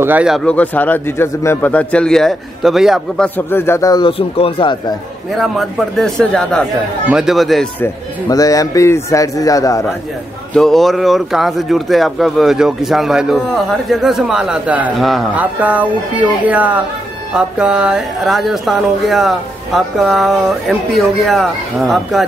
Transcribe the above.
तो गाइस आप लोगों को सारा डिटेल्स में पता चल गया है। तो भैया आपके पास सबसे ज़्यादा लहसुन कौन सा आता है? मेरा मध्य प्रदेश से ज़्यादा आता है। मध्य प्रदेश से, मतलब एमपी साइड से ज़्यादा आ रहा है। तो और कहाँ से जुड़ते हैं आपका जो किसान भाई लोग? तो हर जगह से माल आता है। हाँ। आपका यूपी हो गया, आपका राजस्थान हो गया, आपका एमपी हो गया, हाँ। आपका।